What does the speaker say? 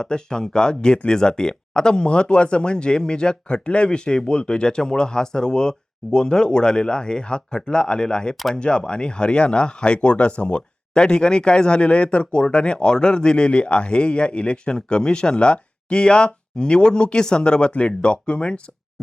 शंका घेतली जाते. आता महत्वाचं म्हणजे मी ज्या खटल्याविषयी बोलतोय, ज्याच्यामुळं हा सर्व गोंधळ उडालेला आहे, हा खटला आलेला आहे पंजाब आणि हरियाणा हायकोर्टासमोर. त्या ठिकाणी काय झालेलं आहे, तर कोर्टाने ऑर्डर दिलेली आहे या इलेक्शन कमिशनला की या निवडणुकी संदर्भातले डॉक्युमेंट्स,